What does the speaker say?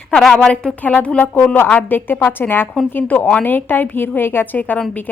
তারা আবার একটু খেলাধুলা করলো। আর দেখতে পাচ্ছেন এখন কিন্তু অনেকটাই ভিড় হয়ে গেছে, কারণ বিকেল।